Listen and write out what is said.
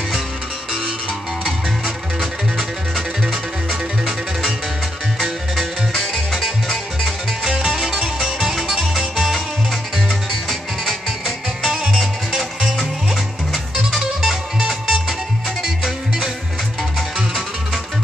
(no speech)